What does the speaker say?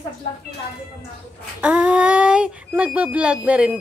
Ay, nagba-vlog na rin.